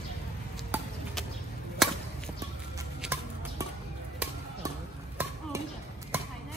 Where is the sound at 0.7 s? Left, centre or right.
Centre.